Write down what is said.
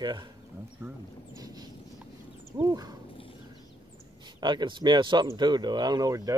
That's true. Whew. I can smell something too, though. I don't know what.